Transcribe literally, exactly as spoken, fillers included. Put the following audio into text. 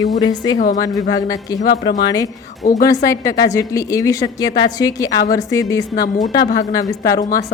કેવું રહેશે? હવામાન વિભાગના કહેવા પ્રમાણે ઓગણસાઠ ટકા જેટલી એવી શક્યતા છે કે આ વર્ષે દેશના મોટા ભાગના વિસ્તારોમાં.